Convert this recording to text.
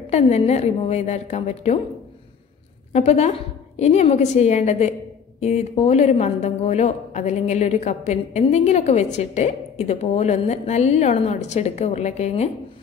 പെട്ടെന്ന് തന്നെ റിമൂവ് ചെയ്തെടുക്കാൻ പറ്റും. അപ്പോൾ ഇതാ ഇനി നമുക്ക് ചെയ്യേണ്ടത് ഇതുപോലൊരു മന്ദംകോലോ അതല്ലെങ്കിൽ ഒരു കപ്പിൻ എന്തെങ്കിലുമൊക്കെ വെച്ചിട്ട് ഇതുപോലൊന്ന് നല്ലോണം ഉടച്ചെടുക്കുക ഉരുളക്കിഴങ്ങ്.